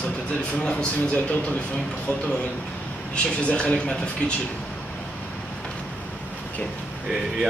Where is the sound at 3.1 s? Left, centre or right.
Left.